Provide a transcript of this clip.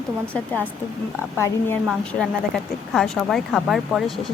তোমাদের সাথে আসতে পারিনি আর মাংস রান্না দেখাতে। সবাই খাবার পরে শেষে।